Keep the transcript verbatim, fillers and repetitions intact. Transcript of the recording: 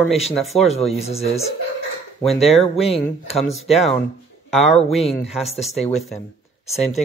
Formation that Floresville uses is when their wing comes down, our wing has to stay with them. Same thing.